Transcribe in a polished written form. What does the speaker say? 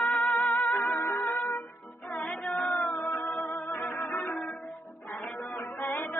ठहरो ठहरो ठहरो।